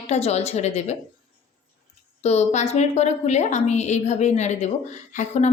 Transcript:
একটা জল ছেড়ে দেবে। তো 5 মিনিট পরে খুলে আমি এইভাবেই নেড়ে দেবো। এখন।